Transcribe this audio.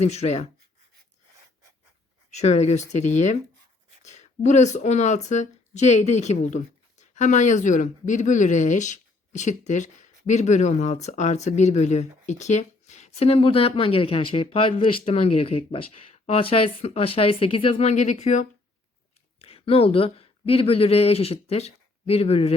Şuraya. Şöyle göstereyim. Burası 16. C'yi de 2 buldum. Hemen yazıyorum. 1 bölü R eş eşittir. 1 bölü 16 artı 1 bölü 2. Senin burada yapman gereken şey paydaları eşitlemen gerekiyor ilk baş. Aşağıya 8 yazman gerekiyor. Ne oldu? 1 bölü R eş eşittir. 1 bölü